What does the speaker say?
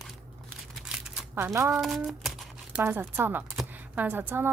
10,000원, 14,000원. 14,000원.